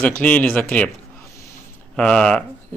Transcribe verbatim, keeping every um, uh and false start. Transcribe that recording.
Заклеили закреп.